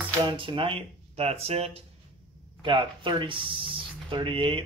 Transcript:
Done tonight. That's it. Got 38.